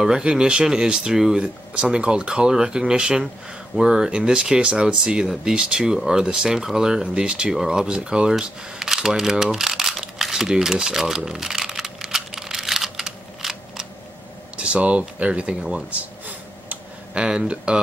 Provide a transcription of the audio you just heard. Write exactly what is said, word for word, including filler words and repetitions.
Recognition is through something called color recognition, where in this case I would see that these two are the same color and these two are opposite colors, so I know to do this algorithm to solve everything at once. And uh,